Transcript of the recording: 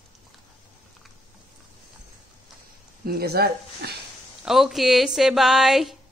ఇంకా sir. Okay, say bye.